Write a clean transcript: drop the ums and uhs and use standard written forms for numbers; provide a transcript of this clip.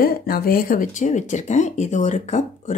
நான் வேக வச்சு வச்சுருக்கேன். இது ஒரு கப், ஒரு